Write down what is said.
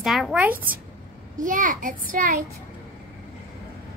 That right? Yeah, it's right.